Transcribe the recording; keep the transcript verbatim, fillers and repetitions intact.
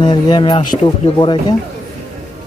Yerga ham yaxshi tokli bor ekan.